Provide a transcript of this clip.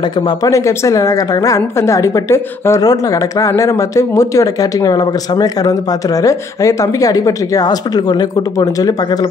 நடக்கும். அப்போ நீங்கள் வெப்சைட்டில் என்ன காட்டுறாங்கன்னா, அன்பு வந்து அடிபட்டு ரோட்டில் கிடக்கிறான். அந்நேரம் பார்த்து மூர்த்தியோட கேட்டரிங்கில் வேலை பார்க்குற சமயக்காரர் வந்து பார்த்துறாரு. ஐயா தம்பிக்கு அடிபட்டிருக்கே, ஹாஸ்பிட்டலுக்கு உடனே கூட்டு போகணும்னு சொல்லி பக்கத்தில்.